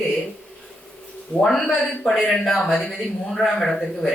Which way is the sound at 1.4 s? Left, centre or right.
Centre.